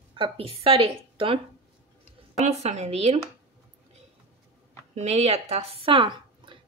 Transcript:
A pisar esto. Vamos a medir media taza.